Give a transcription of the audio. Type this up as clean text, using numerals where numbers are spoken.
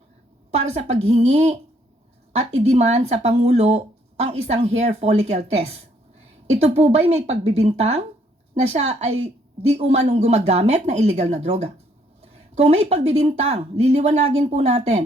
para sa paghingi at i-demand sa Pangulo ang isang hair follicle test? Ito po ba'y may pagbibintang na siya ay di umanong gumagamit ng illegal na droga? Kung may pagbibintang, liliwanagin po natin.